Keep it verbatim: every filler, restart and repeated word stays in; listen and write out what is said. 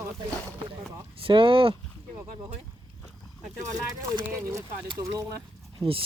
เซอ เก็บบอกก่อนบอกเฮ้ย อาจจะวันไล่ได้เออนี่อยู่ฝ่าเดี๋ยวจบลงนะ นี่